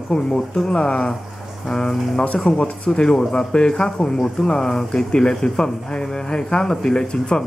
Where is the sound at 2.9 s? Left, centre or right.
Centre.